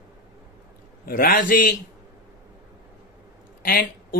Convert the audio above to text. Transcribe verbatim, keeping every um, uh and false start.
Razi and.